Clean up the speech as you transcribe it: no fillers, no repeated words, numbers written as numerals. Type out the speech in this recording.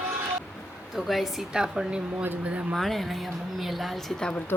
તો ગાઈસ, સીતાફળની મોજ બધા માણે અને અહીંયા મમ્મીએ લાલ સીતાફળ.